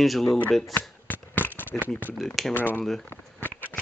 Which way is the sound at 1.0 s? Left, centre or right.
Left.